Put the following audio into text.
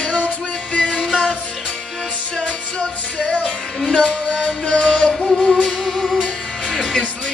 Built within myself the sense of self, and all I know is.